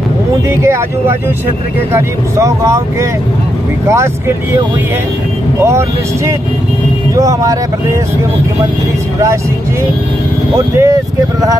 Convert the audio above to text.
बूंदी के आजू बाजू क्षेत्र के करीब 100 गांव के विकास के लिए हुई है। और निश्चित जो हमारे प्रदेश के मुख्यमंत्री शिवराज सिंह जी और देश के प्रधान।